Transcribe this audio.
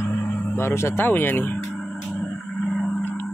Baru saya tahunya nih.